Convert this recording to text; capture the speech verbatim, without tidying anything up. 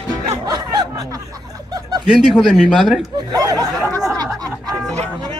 ¿Quién dijo de mi madre?